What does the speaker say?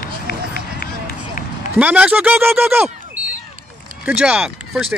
Come on, Maxwell, go, go, go, go! Good job. First down.